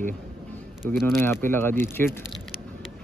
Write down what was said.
क्योंकि इन्होंने यहाँ पे लगा दी चिट।